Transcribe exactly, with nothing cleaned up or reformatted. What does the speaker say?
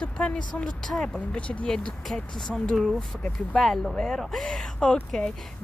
The pennies on the table invece di "The cat is on the roof", che è più bello, vero? Ok.